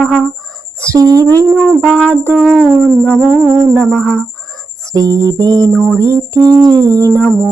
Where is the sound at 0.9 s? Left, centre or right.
Right.